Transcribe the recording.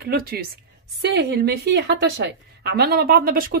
لوتوس، ساهل ما فيه حتى شيء. عملنا مع بعضنا بشكوت.